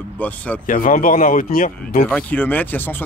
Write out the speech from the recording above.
Bah, Il y a 20 bornes à retenir. Il y a 20 km, il y a